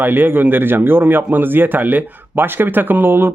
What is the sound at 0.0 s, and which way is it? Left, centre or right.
Speech, right.